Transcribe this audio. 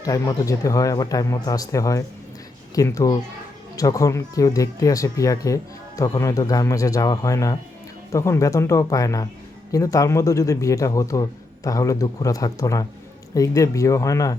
Time মতো যেতে হয়, আবার টাইম মতো আসতে হয়। কিন্তু যখন কেউ দেখতে আসে পিয়াকে, তখন হয়তো গার্মেন্টসে যাওয়া হয় না, তখন বেতনটাও পায় না। কিন্তু তার মধ্যে যদি বিয়েটা হতো তাহলে দুঃখটা থাকতো না। এদিক দিয়ে বিয়েও হয় না।